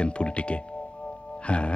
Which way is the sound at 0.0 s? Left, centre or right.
Left.